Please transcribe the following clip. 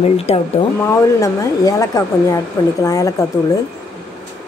Melt ஆகட்டும். மாவில் நம்ம ஏலக்காய் கொஞ்சம் ஆட் பண்ணிக்கலாம், ஏலக்காய் தூள்.